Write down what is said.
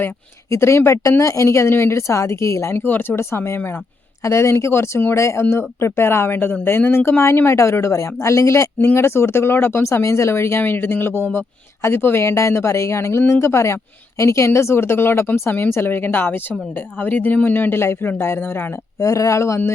ഇത്രയും പെട്ടെന്ന് എനിക്കതിന് വേണ്ടിയിട്ട് സാധിക്കുകയില്ല, എനിക്ക് കുറച്ചുകൂടെ സമയം വേണം, അതായത് എനിക്ക് കുറച്ചും കൂടെ ഒന്ന് പ്രിപ്പയർ ആവേണ്ടതുണ്ട് എന്ന് നിങ്ങൾക്ക് മാന്യമായിട്ട് അവരോട് പറയാം. അല്ലെങ്കിൽ നിങ്ങളുടെ സുഹൃത്തുക്കളോടൊപ്പം സമയം ചെലവഴിക്കാൻ വേണ്ടിയിട്ട് നിങ്ങൾ പോകുമ്പോൾ അതിപ്പോൾ വേണ്ട എന്ന് പറയുകയാണെങ്കിൽ നിങ്ങൾക്ക് പറയാം, എനിക്ക് എന്റെ സുഹൃത്തുക്കളോടൊപ്പം സമയം ചെലവഴിക്കേണ്ട ആവശ്യമുണ്ട്, അവരിതിനു മുന്നേ എന്റെ ലൈഫിലുണ്ടായിരുന്നവരാണ്, വേറൊരാൾ വന്നു.